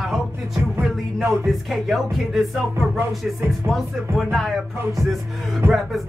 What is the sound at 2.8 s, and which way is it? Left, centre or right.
Music, right.